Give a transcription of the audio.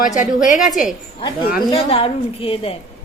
চালু হয়ে গেছে। আর তো আমিও দারুণ, খেয়ে দেখ।